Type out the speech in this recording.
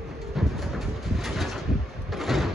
(no speech)